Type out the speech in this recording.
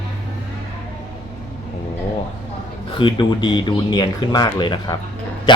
โอ้ คือดูดีดูเนียนขึ้นมากเลยนะครับ